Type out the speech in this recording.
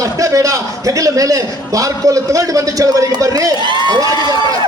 ಅಷ್ಟೇ ಬೇಡ, ಹೆಗಲ ಮೇಲೆ ಬಾರ್ಕೋಲು ತಗೊಂಡು ಬಂದು ಚಳವಳಿಗೆ ಬರ್ರಿ. ಅವಾಗ.